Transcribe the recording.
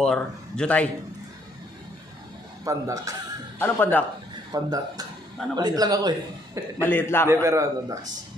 Jutay. Pandak. Ano pandak? Pandak. Ano Maliit lang ako eh. Maliit lang. Hindi, pero ano, ducks.